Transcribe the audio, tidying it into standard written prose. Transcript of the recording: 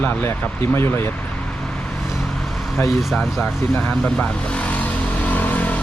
ร้านแรกครับที่มาอยู่ละเอียด ไทยอีสานสากสินอาหารบ้านๆครับ